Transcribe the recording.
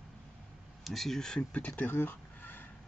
Et si je fais une petite erreur,